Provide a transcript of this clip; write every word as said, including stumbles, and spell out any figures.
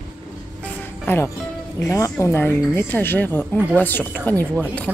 Alors là, on a une étagère en bois sur trois niveaux à trente.